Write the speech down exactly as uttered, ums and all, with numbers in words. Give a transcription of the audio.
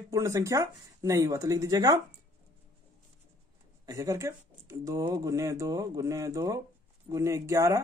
पूर्ण संख्या नहीं हुआ, तो लिख दीजिएगा ऐसे करके दो गुने दो गुने दो गुने ग्यारह।